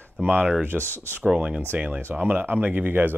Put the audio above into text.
The monitor is just scrolling insanely. So I'm gonna give you guys